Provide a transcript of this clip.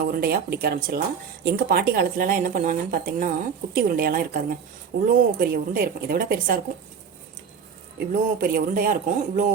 உருண்டையாக பிடிக்க ஆரம்பிச்சிடலாம். எங்கள் பாட்டி காலத்துலலாம் என்ன பண்ணுவாங்கன்னு பார்த்தீங்கன்னா, குட்டி உருண்டையெல்லாம் இருக்காதுங்க. இவ்வளோ பெரிய உருண்டை இருக்கும். இதை விட பெருசாக இருக்கும். இவ்வளோ பெரிய உருண்டையாக இருக்கும். இவ்வளோ.